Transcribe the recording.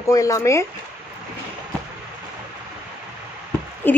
இருக்கும் எல்லாமே. இது.